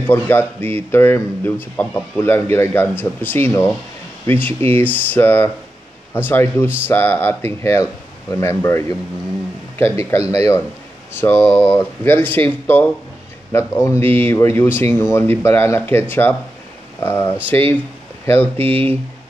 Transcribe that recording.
Forgot the term dun sa pampapula na ginagamit sa tocino, which is hazardous sa ating health. Remember, yung chemical na yon. So, very safe to. Not only we're using only banana ketchup, safe, healthy,